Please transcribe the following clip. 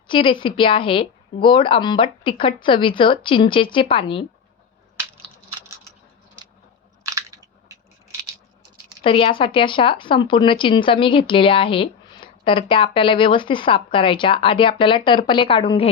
ची रेसिपी आहे गोड आंबट तिखट चवीचं चिंचेचे पाणी. तर यासाठी अशा संपूर्ण चिंचा मी घेतलेल्या आहे. तर त्या आपल्याला व्यवस्थित साफ करायच्या. आधी आपल्याला टरफले काढून घ्यायचे.